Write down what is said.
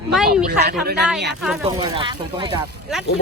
ไม่มีใครทำได้นะคะ ส่งตรงเลยนะส่งตรงมาจาก รัฐ